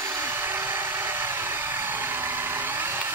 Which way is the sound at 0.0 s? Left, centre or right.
Right.